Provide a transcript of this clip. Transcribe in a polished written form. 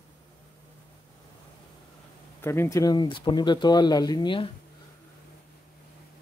También tienen disponible toda la línea.